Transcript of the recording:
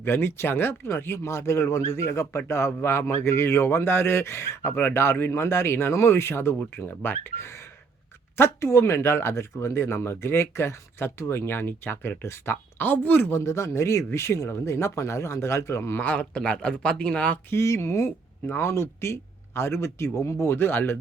கணிச்சாங்க. அப்புறம் நிறைய மாறுதல்கள் வந்தது. ஏகப்பட்ட கலீலியோ வந்தார், அப்புறம் டார்வின் வந்தார், என்னென்னமோ விஷயம் அதை விட்டுருங்க. பட் தத்துவம் என்றால் அதற்கு வந்து நம்ம கிரேக்க தத்துவ ஞானி சாக்ரடீஸ் தான். அவர் வந்து தான் நிறைய விஷயங்களை வந்து என்ன பண்ணார், அந்த காலத்தில் மாற்றினார். அது பார்த்தீங்கன்னா கிமு 469 அல்லது